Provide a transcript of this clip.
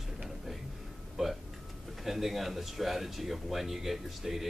Are gonna be. But depending on the strategy of when you get your state